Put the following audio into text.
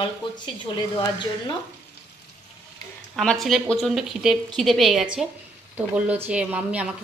জল করছি ঝোলে দেওয়ার জন্য। আমার ছেলে প্রচণ্ড খিদে পেয়ে গেছে, তো বললো যে মাম্মি আমাকে।